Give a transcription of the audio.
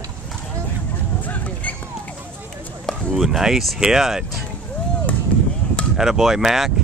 Ooh, nice hit. Attaboy, Mac.